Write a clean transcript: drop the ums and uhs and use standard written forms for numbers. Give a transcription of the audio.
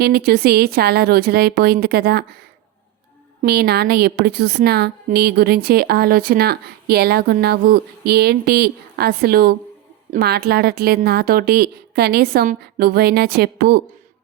నిన్ను చూసి చాలా రోజులైపోయింది కదా. మీ నాన్న ఎప్పుడు చూసినా నీ గురించే ఆలోచన. ఎలాగున్నావు ఏంటి, అసలు మాట్లాడట్లేదు నాతోటి, కనీసం నువ్వైనా చెప్పు.